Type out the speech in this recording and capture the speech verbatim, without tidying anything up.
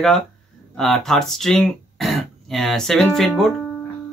Third string seven fretboard.